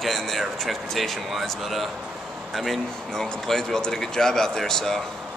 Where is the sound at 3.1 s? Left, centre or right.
Centre.